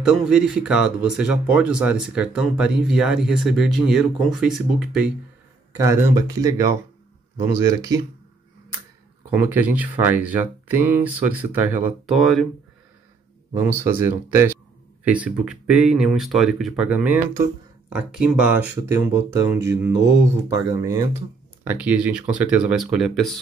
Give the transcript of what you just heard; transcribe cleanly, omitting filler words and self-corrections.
Cartão verificado. Você já pode usar esse cartão para enviar e receber dinheiro com o Facebook Pay. Caramba, que legal! Vamos ver aqui como que a gente faz. Já tem solicitar relatório. Vamos fazer um teste. Facebook Pay, nenhum histórico de pagamento. Aqui embaixo tem um botão de novo pagamento. Aqui a gente com certeza vai escolher a pessoa.